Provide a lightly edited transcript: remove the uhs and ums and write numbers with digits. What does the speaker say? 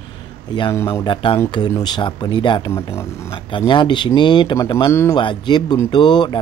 yang mau datang ke Nusa Penida teman-teman. Makanya di sini teman-teman wajib untuk